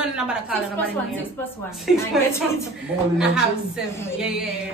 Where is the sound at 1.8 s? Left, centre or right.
Centre.